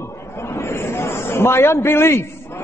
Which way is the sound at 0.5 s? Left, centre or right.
Left.